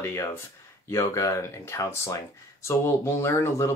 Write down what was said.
Of yoga and counseling. So we'll learn a little